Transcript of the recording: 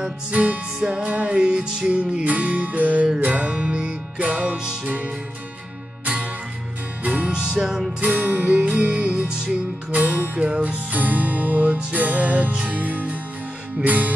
自在，轻易的让你高兴。不想听你亲口告诉我结局。你。